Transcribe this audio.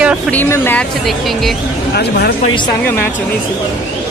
और फ्री में मैच देखेंगे। आज भारत पाकिस्तान का मैच है नहीं इसलिए।